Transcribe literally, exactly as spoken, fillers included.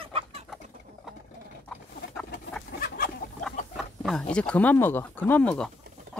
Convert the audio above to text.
야, 이제 그만 먹어. 그만 먹어.